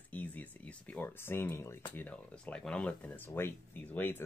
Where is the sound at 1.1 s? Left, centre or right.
Left.